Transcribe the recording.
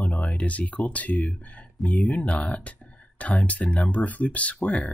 Solenoid is equal to mu naught times the number of loops squared.